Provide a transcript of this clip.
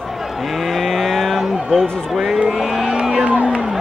And bowls his way and